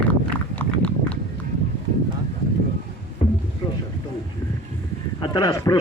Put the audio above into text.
Proszę, Tomku. A teraz proszę.